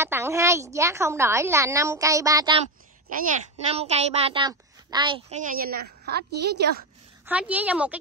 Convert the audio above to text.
Tặng 2, giá không đổi là 5 cây 300. Cả nhà, 5 cây 300. Đây, cả nhà nhìn nè, hết vía chưa? Hết vía cho một cái.